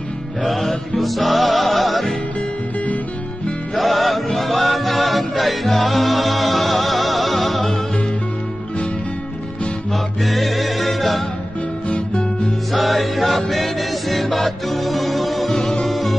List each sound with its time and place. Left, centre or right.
0.4 s music: centre
3.7 s chant: centre
9.9 s music: centre
11.9 s music: left
12.7 s music: centre